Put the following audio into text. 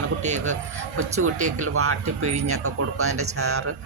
കുട്ടികൾക്ക്, കൊച്ചു കുട്ടികൾക്ക് വാട്ടി പിഴിഞ്ഞൊക്കെ കൊടുക്കും അതിന്റെ ചാറ്.